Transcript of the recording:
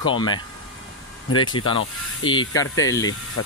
Come recitano i cartelli.